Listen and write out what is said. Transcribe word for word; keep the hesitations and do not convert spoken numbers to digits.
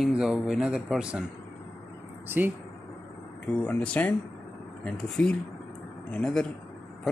Of another person. See, to understand and to feel another.